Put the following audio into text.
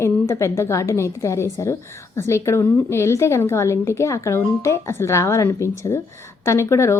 ఎంత పెద్ద గార్డెన్ అయితే తయారు చేశారు. అసలు ఇక్కడ వెళ్తే కనుక వాళ్ళ ఇంటికి అక్కడ ఉంటే అసలు రావాలనిపించదు. తనకి కూడా.